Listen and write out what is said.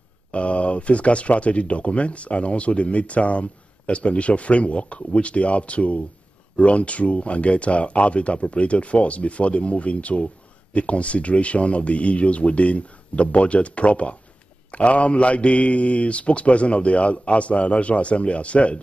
fiscal strategy documents and also the midterm expenditure framework, which they have to run through and get have it appropriated first before they move into the consideration of the issues within the budget proper. Like the spokesperson of the National Assembly has said,